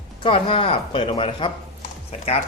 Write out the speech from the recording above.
ก็ถ้าเปิดออกมานะครับ ใส่การ์ด